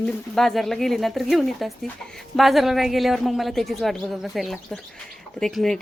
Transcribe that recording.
मी बाजारला गेली ना तर घेऊन येत असती, बाजारला नाही गेल्यावर मग मला त्याचीच वाट बघत बसायला लागतं. तर एक मिनिट.